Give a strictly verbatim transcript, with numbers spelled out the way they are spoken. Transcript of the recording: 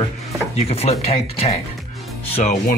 You can flip tank to tank. So one.